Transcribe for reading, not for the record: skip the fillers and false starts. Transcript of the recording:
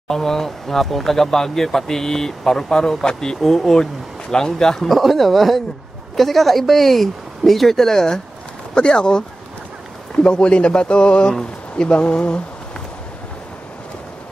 Mga nga pong taga Baguio, pati paru-paro, pati uod, langgam. Oo naman. Kasi kakaiba eh. Nature talaga. Pati ako. Ibang kulay na bato, ibang.